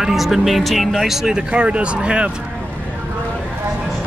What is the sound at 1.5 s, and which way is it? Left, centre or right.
Speech, right.